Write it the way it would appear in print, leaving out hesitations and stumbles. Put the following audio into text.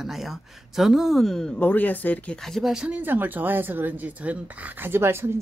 저는 모르겠어요. 이렇게 가지발 선인장을 좋아해서 그런지 저는 다 가지발 선인장.